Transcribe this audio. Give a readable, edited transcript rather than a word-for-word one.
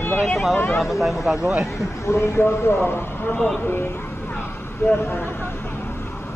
Huwag na kayong tumawag, wala pa tayong magagawa eh. 5099号阿莫亭，第二排。